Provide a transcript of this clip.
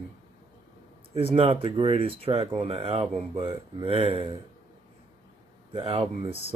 It's not the greatest track on the album, but man, the album is